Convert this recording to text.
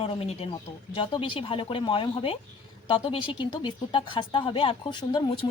মিনিটের মতো। যত বেশি ভালো করে ময়ম হবে তত বেশি কিন্তু বিস্কুটটা খাস্তা হবে আর খুব সুন্দর মুচমুচে।